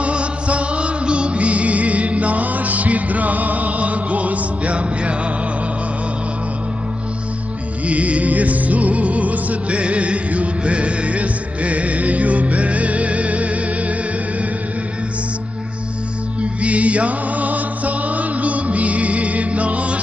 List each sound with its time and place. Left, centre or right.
0.0 s music: right
7.8 s music: right
16.6 s music: right